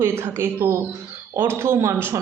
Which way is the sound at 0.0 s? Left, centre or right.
Right.